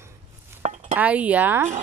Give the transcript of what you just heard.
Aya.